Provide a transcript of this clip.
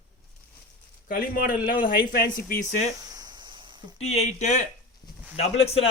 களி மாடலில் ஒரு high fancy piece, 58, XXL.